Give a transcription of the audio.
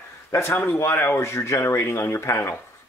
That's how many watt hours you're generating on your panel.